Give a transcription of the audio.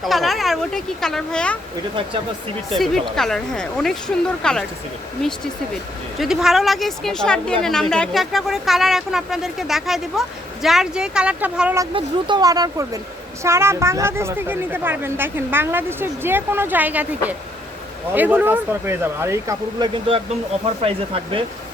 Colour. আর ওটা কি colour ভাইয়া? এটা থাকছে আপনার সিভিট টাইপের। সিভিট কালার, হ্যাঁ, অনেক সুন্দর কালার, মিষ্টি সিভিট। যদি ভালো লাগে স্ক্রিনশট দিয়ে নেন। আমরা একটা একটা করে কালার এখন আপনাদেরকে দেখাই দিব। যার যে কালারটা ভালো লাগবে দ্রুত অর্ডার করবেন। সারা বাংলাদেশ থেকে নিতে পারবেন। দেখেন, বাংলাদেশের যে কোনো জায়গা থেকে। এগুলো কাজ করা পেয়ে যাবেন। আর এই কাপড়গুলো কিন্তু একদম অফার প্রাইসে থাকবে।